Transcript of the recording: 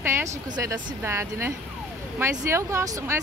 Estratégicos aí da cidade, né? Mas eu gosto mais.